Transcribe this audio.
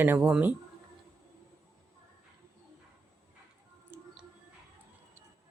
নেব আমি।